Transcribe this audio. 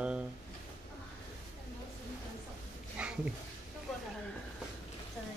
唔好閃緊濕。不過就係。